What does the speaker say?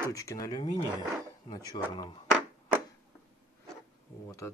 Ручки на алюминии, на черном. Вот.